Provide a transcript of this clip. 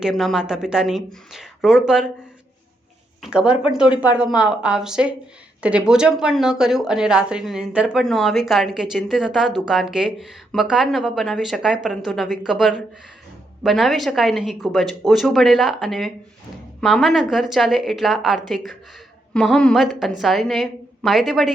કે એમના માતા પિતાની રોડ પર કબર પણ તોડી પાડવામાં આવશે. તેને ભોજન પણ ન કર્યું અને રાત્રિની નીંદર પણ ન આવી, કારણ કે ચિંતિત હતા. દુકાન કે મકાન નવા બનાવી શકાય, પરંતુ નવી કબર બનાવી શકાય નહીં. ખૂબ જ ઓછું ભણેલા અને મામાના ઘર ચાલે એટલા આર્થિક મોહમ્મદ અંસારીને માહિતી મળી.